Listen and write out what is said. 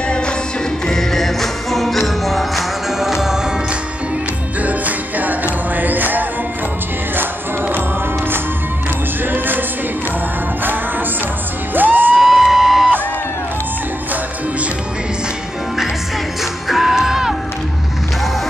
Sur tes lèvres font de moi un homme. Depuis qu'Adam et Ève ont croqué la pomme. Non, je ne suis pas insensible. C'est pas toujours visible, mais c'est tout comme.